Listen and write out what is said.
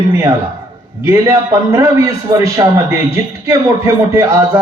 आला. गेल्या 15-20 वर्षामध्ये जितके मोठे मोठे आजार.